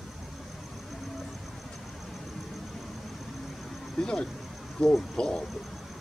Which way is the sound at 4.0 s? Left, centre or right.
Centre.